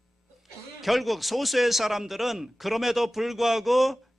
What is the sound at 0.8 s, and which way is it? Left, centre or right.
A man's voice, centre.